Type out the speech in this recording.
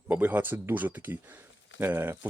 Баба Яга — це дуже такий.